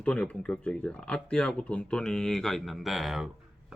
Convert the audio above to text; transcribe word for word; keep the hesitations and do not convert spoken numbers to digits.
돈돈이가 본격적이죠. 아띠하고 돈돈이가 있는데.